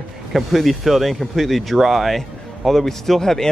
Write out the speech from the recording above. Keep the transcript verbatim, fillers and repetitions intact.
Completely filled in, completely dry. Although we still have